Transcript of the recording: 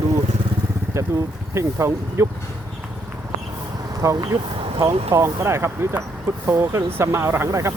จะดูเพ่งทองยุบ ทองยุบทองพองก็ได้ครับ หรือจะพุทโธก็หรือสัมมาอรหังก็ได้ครับ